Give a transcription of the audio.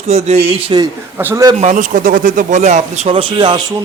করে দেয়, এই সেই। আসলে মানুষ কত কথাই তো বলে, আপনি সরাসরি আসুন।